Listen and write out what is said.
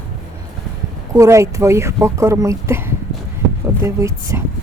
Курей твоїх покормити. Подивіться.